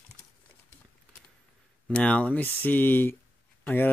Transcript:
Now, let me see. I gotta